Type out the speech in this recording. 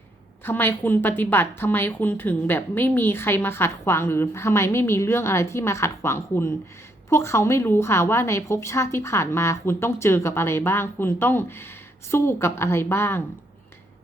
ทำไมคุณปฏิบัติทำไมคุณถึงแบบไม่มีใครมาขัดขวางหรือทำไมไม่มีเรื่องอะไรที่มาขัดขวางคุณ พวกเขาไม่รู้ค่ะว่าในภพชาติที่ผ่านมาคุณต้องเจอกับอะไรบ้าง คุณต้อง สู้กับอะไรบ้าง